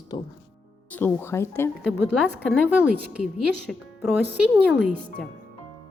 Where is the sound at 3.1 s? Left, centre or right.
Centre.